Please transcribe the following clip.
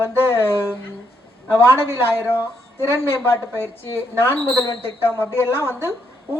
வந்து வானவில் 1000, திறன் மேம்பாட்டு பயிற்சி, நான் முதல்வன் திட்டம் அப்படியெல்லாம் வந்து.